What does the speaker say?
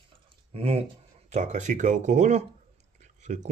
Ну, так, а скільки алкоголю? Секунду.